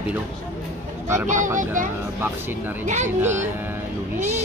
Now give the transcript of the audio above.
Below para makapag-vaccine na rin si na Luis.